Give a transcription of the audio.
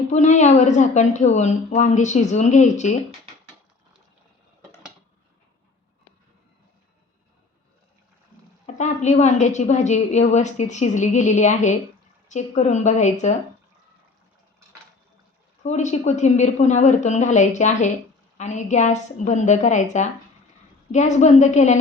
पुन्हा यावर झाकण ठेवून वांगी शिजवून घ्यायची. आता आपली वांग्याची भाजी व्यवस्थित शिजली गेलेली आहे. चेक करून बघायचं. थोडीशी कोथिंबीर पुन्हा वरतून घालायची आहे आणि गॅस बंद करायचा. गॅस बंद केल्यानंतर.